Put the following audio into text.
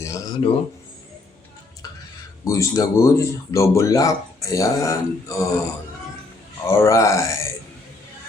Ayan, oh. Goods na goods. Double lock. Ayan. Oh. Alright.